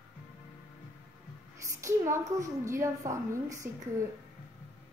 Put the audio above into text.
Ce qui manque, je vous dis, dans Farming, c'est que.